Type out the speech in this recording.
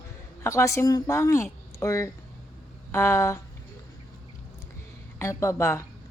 Kaklase mo pangit. Or, ano pa ba?